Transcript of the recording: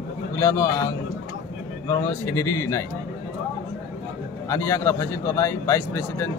Puilano ang norokno siniri rinai. Ani yagra phaising tongnai Vice President.